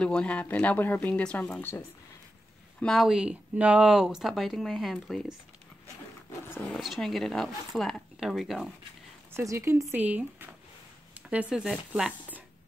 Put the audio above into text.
Won't happen. Not with her being this rambunctious. Maui, no, stop biting my hand, please. So let's try and get it out flat. There we go. So as you can see, this is it flat.